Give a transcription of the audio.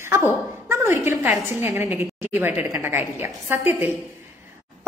അപ്പോ നമ്മൾ ഒരിക്കലും കരച്ചിലിനെ അങ്ങനെ നെഗറ്റീവായിട്ട് എടുക്കേണ്ട കാര്യമില്ല. സത്യത്തിൽ.